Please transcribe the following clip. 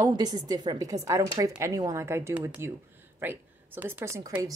This is different because I don't crave anyone like I do with you, right? So this person craves